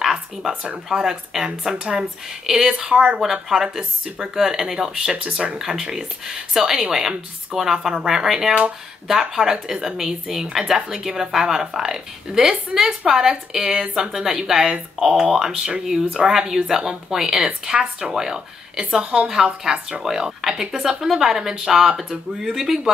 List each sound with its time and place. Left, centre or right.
0.0 s a sound: centre
0.8 s a woman's voice: centre
2.8 s speech: right
3.2 s a woman's voice: centre
5.1 s speech: right
5.6 s a woman's voice: centre